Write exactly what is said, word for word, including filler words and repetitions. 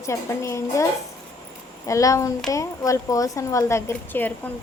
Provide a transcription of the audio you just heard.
చెప్పండి ఏంజల్స్. ఎలా ఉంటే వాళ్ళ పర్సన్ వాళ్ళ దగ్గరికి చేరుకుంటారు?